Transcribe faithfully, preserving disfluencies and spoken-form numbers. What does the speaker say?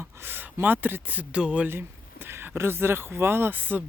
Матрицю долі, розрахувала собі.